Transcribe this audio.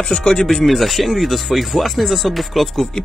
Przeszkodzie, byśmy zasięgli do swoich własnych zasobów klocków i